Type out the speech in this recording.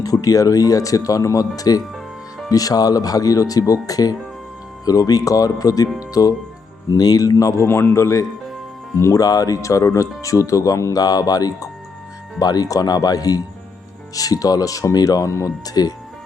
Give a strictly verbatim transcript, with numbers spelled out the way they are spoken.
ফুটিয়া রহিয়াছে তন্মধ্যে বিশাল ভাগীরথী বক্ষে, রবিকর প্রদীপ্ত নীল নভমণ্ডলে মুরারি চরণচ্যুত গঙ্গা বারি বারিকণাবাহী শীতল সমীরণ মধ্যে।